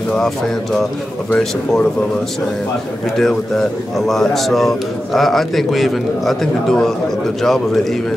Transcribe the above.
Our fans are very supportive of us, and we deal with that a lot. So I think we do a good job of it, even.